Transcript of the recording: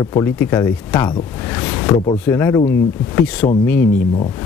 Política de Estado, proporcionar un piso mínimo.